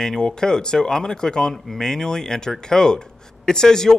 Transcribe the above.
Manual code. So I'm going to click on manually enter code. It says you'll